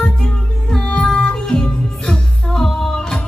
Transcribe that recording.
จึงได้ สุขสม